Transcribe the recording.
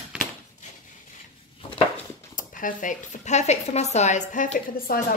Perfect. Perfect for my size. Perfect for the size I